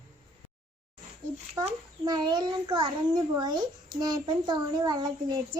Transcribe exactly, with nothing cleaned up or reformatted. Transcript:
ഇപ്പം മഴയെല്ലാം കുറഞ്ഞു പോയി. ഞാൻ ഇപ്പം തോണി വെള്ളത്തിൽ വെച്ച്.